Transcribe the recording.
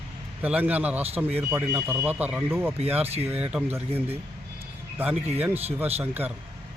తెలంగాణ రాష్ట్రం ఏర్పడిన తర్వాత రెండవ పిఆర్సీ వేయటం జరిగింది. దానికి ఎన్ శివశంకర్.